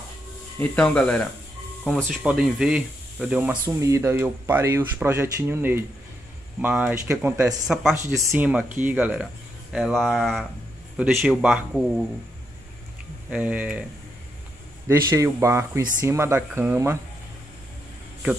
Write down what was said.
Então, galera, como vocês podem ver, eu dei uma sumida e eu parei os projetinhos nele. Mas o que acontece? Essa parte de cima aqui, galera, eu deixei o barco em cima da cama que eu